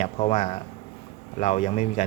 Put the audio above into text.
เพราะว่า เรายังไม่มีการ